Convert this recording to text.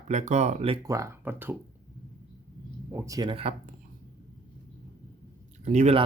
และก็เล็กกว่าวัตถุ โอเคนะครับ อันนี้เวลา